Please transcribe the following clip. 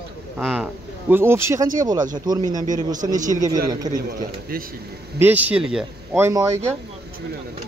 Ha. O'zi общий qanchaga bo'ladi o'sha 4000 dan berib yursa, necha yilga bergan kreditga? 5 yilga. 5 yilga. Oyma-oyiga? 3 milliondan.